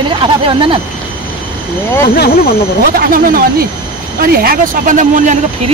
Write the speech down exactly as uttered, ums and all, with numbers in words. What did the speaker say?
आफू आफै भन्दैनन्। आफ्नो आफ्नो भन्नु पर्यो। हो त, आफ्नो आफ्नो नभन्ने। अनि यहाँको सबभन्दा मूल्यको फेरि।